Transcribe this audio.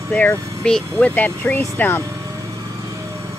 There, with that tree stump.